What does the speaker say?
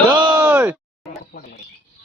Jai.